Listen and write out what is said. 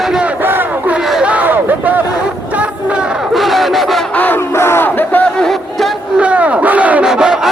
তুলে নেব আমরা।